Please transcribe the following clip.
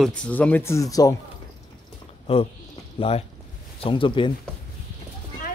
纸上面自重，好，来，从这边。